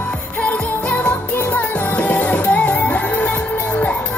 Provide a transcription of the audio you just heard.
하루 종일 먹기만 하는데.